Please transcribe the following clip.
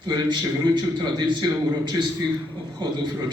Który przywrócił tradycję uroczystych obchodów rocznicy.